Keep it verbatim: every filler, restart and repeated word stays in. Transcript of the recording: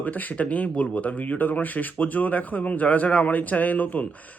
এটা সেটা নিয়েই বলবো। তা ভিডিওটা তোমরা শেষ পর্যন্ত দেখো এবং যারা যারা আমার এই চ্যানেলে নতুন।